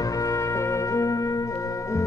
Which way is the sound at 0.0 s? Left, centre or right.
Left.